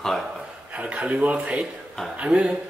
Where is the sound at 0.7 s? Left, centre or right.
Right.